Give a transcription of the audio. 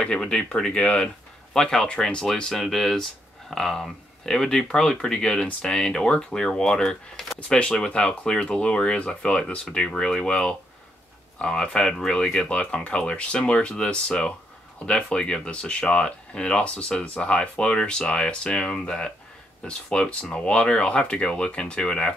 Like it would do pretty good. I like how translucent it is. It would do probably pretty good in stained or clear water, especially with how clear the lure is. I feel like this would do really well. I've had really good luck on colors similar to this, so I'll definitely give this a shot. And it also says it's a high floater, so I assume that this floats in the water. I'll have to go look into it after.